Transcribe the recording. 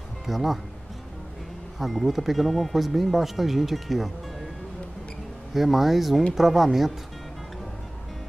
Até lá. A grua tá pegando alguma coisa bem embaixo da gente aqui, ó. É mais um travamento.